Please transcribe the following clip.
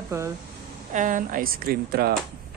And ice cream truck.